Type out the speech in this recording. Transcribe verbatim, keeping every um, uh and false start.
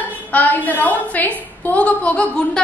இந்த round face போக போக குண்டா.